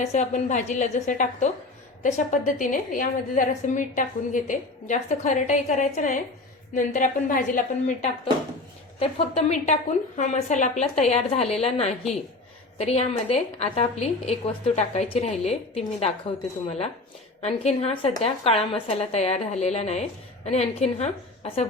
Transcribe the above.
असं आपण भाजीला जसं टाकतो तशा पद्धतीने यामध्ये जरासं मीठ टाकून घेते. जास्त खरटाई करायचं नाही, नंतर आपण भाजीला पण मीठ टाकतो. तर फक्त मीठ टाकून हा मसाला आपला तयार झालेला नाही. तर यामध्ये आता आपली एक वस्तू टाकायची राहिली, ती मी दाखवते तुम्हाला. आणखीन हा सध्या काळा मसाला तयार झालेला नाही आणि आणखीन हा असं.